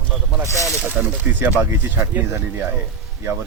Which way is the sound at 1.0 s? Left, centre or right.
Right.